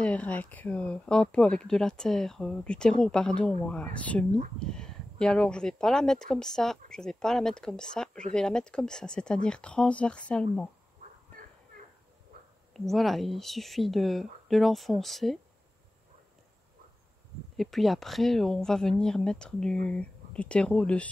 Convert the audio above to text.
Avec un pot avec de la terre, du terreau pardon, à semis. Et alors je vais pas la mettre comme ça, je vais pas la mettre comme ça, je vais la mettre comme ça, c'est-à-dire transversalement. Donc voilà, il suffit de l'enfoncer. Et puis après, on va venir mettre du terreau dessus.